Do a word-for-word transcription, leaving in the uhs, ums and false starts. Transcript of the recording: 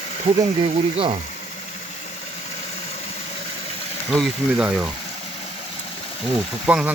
토종 개구리가 여기 있습니다. 요. 오, 북방산.